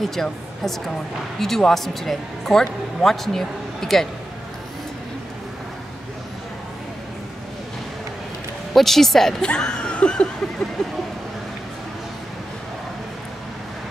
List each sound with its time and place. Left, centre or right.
0.0 s speech: centre
8.7 s speech: centre
9.5 s a sound: centre